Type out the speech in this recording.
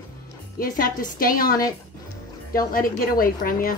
You just have to stay on it. Don't let it get away from you.